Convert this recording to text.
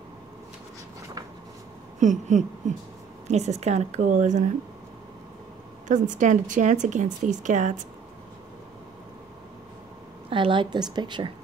This is kind of cool, isn't it? Doesn't stand a chance against these cats. I like this picture.